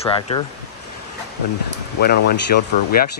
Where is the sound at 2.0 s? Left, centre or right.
Left.